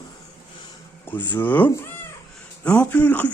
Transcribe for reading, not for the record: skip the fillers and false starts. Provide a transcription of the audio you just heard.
Kuzum. Ne yapıyorsun kuzum?